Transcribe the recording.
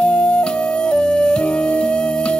(no speech)